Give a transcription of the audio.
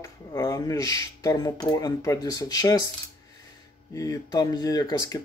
Між Thermopro NP106 і там є якась.